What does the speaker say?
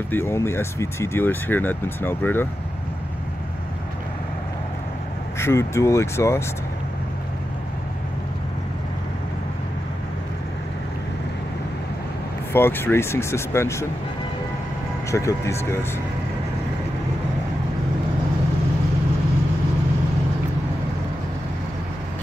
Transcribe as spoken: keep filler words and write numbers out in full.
The only S V T dealers here in Edmonton, Alberta. True dual exhaust. Fox Racing suspension. Check out these guys.